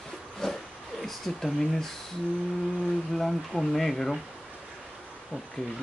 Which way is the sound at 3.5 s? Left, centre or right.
Centre.